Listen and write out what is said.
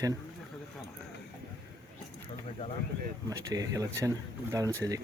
মাছটিকে খেলাচ্ছেন, দারুণ সাইজে।